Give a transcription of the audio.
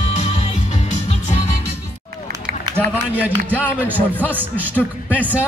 Da waren ja die Damen schon fast ein Stück besser.